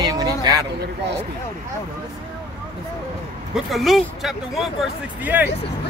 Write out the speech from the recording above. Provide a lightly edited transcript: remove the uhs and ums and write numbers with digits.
When he died on the cross. Book of Luke, chapter 1, verse 68.